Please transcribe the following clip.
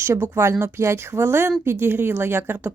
Ще буквально 5 хвилин підігріла я картоплю.